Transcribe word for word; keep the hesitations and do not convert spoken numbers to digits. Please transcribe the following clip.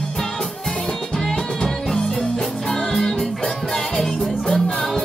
It's the time, it's the place, it's the moment.